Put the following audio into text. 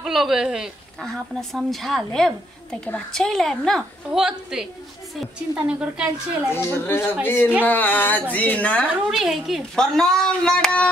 लगे है। अहाँ अपना समझा लेब ताहिके बाद चलि आयब ना। होते से चिंता नहीं करू, काल्हि चलि आयब अपन पूछ पाछ के। जीना जरूरी है कि। प्रणाम मैडम।